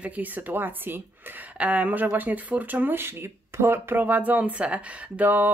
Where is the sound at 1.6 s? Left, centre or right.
Right.